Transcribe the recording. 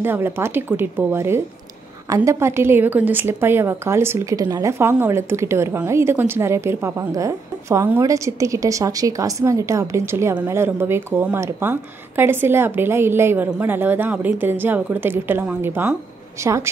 அவளை பார்ட்டி கூட்டிகிட்டு போவார். அந்த பார்ட்டியில் இவ கொஞ்சம் ஸ்லிப் ஆகி அவள் காலை சுலுக்கிட்டனால ஃபாங் அவளை தூக்கிட்டு வருவாங்க. இதை கொஞ்சம் நிறைய பேர் பார்ப்பாங்க. ஃபாங்கோட சித்தி கிட்ட சாக்ஷி காசு வாங்கிட்டா அப்படின்னு சொல்லி அவன் மேலே ரொம்பவே கோவமாக இருப்பான். கடைசியில் அப்படிலாம் இல்லை, இவ ரொம்ப நல்லவதான் அப்படின்னு தெரிஞ்சு அவள் கொடுத்த கிஃப்டெல்லாம் வாங்கிப்பான். சாக்ஷி.